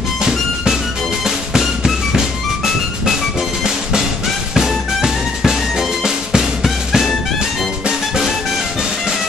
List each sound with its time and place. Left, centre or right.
0.2 s music: centre
4.6 s music: centre